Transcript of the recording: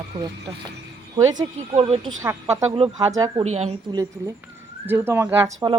খুব একটা হয়েছে। কি করবো, একটু শাক পাতাগুলো ভাজা করি আমি তুলে তুলে, যেহেতু আমার গাছপালা।